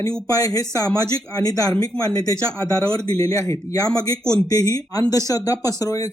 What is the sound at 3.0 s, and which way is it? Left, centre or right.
Speech, left.